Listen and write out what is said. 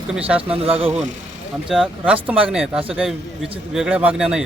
कमी शासनानं जागा होऊन आमच्या रास्त मागण्या आहेत, असं काही विचित्र वेगळ्या मागण्या नाही.